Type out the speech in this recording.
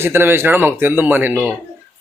ఇత్తనం వేసినాడో మాకు తెలుదమ్మా నిన్ను.